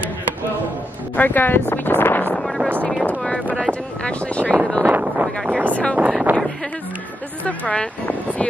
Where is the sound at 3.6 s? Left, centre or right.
Centre.